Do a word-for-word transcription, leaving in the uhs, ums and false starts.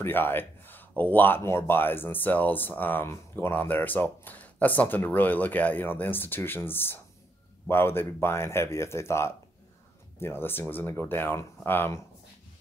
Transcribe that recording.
Pretty high. A lot more buys than sells um, going on there. So that's something to really look at. You know, the institutions, why would they be buying heavy if they thought, you know, this thing was gonna go down? Um,